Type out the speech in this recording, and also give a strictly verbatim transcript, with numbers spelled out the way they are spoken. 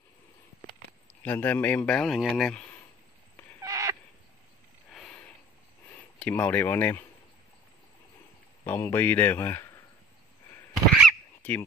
Lên thêm em báo này nha anh em. Chim màu đẹp không anh em? Bông bi đều ha. Chim.